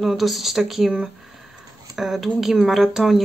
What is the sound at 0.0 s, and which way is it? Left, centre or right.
Speech, centre.